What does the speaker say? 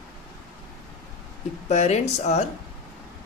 If parents are